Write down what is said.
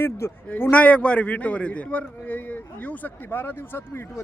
पुन्हा एक बार हीटवर येते. हिटवर येऊ शकते, 12 दिवसात हिटवर.